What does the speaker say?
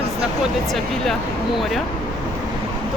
Знаходиться біля моря.